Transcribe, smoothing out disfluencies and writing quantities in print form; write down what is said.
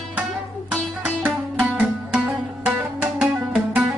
(no speech)